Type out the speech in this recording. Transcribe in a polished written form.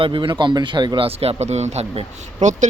বিভিন্ন কোম্পানির শাড়িগুলো আজকে আপনাদের জন্য থাকবে। প্রত্যেক।